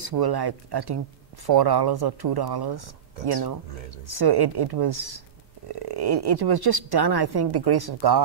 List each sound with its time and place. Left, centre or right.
0.0 s speech: right